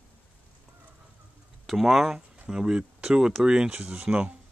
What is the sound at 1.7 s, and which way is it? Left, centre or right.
Speech, centre.